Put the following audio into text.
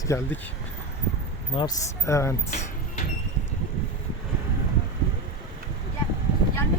Geldik. Nars Event. Gelmek.